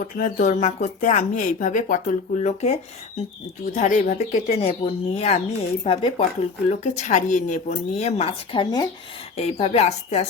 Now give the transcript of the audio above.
প্রথমে দোরমা করতে আমি এইভাবে পটলগুলোকে দুধারে এইভাবে কেটে নেব। নিয়ে আমি এইভাবে পটলগুলোকে ছাড়িয়ে নেব। নিয়ে মাঝখানে এইভাবে আস্তে আস্তে।